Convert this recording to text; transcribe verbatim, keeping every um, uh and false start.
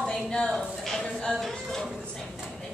They know that there's others going through the same thing. They